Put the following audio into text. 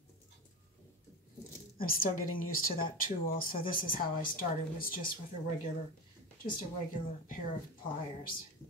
I'm still getting used to that tool, so this is how I started, was just with a regular pair of pliers.